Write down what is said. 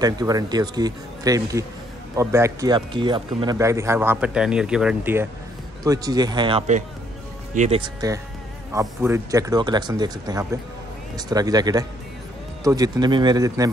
Time की warranty है उसकी फ्रेम की। और बैग की आपको मैंने बैग दिखाया वहाँ पर 10 ईयर की वारंटी है। तो ये चीज़ें हैं यहाँ पे, ये देख सकते हैं आप, पूरे जैकेटों का कलेक्शन देख सकते हैं यहाँ पे, इस तरह की जैकेट है। तो जितने भी मेरे जितने।